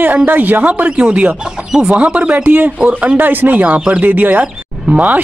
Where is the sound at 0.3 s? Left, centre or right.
Right.